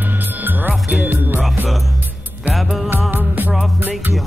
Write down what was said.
Rough getting rougher. Babylon prof make you.